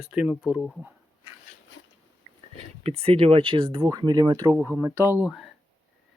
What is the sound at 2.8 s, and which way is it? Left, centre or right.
Speech, right.